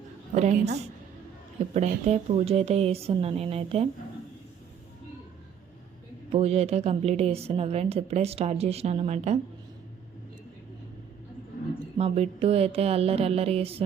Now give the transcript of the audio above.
Friends, ఇప్పుడైతే పూజ అయితే చేస్తున్నా. నేనైతే పూజ అయితే కంప్లీట్ చేస్తున్నా ఫ్రెండ్స్. ఇప్పుడే స్టార్ట్ చేసిన అనమాట. మా బిట్టు అయితే అల్లరి అల్లరి చేస్తున్నా.